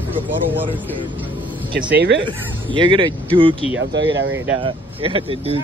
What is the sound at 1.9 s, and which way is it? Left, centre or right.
Speech, right.